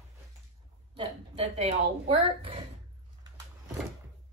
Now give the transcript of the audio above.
that they all work.